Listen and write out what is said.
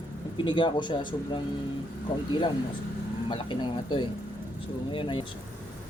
Nung piniga ko siya, sobrang kaunti lang, mas malaki na nga ito eh. So ngayon ay siya.